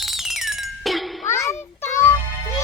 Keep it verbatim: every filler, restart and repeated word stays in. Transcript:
One, two, three.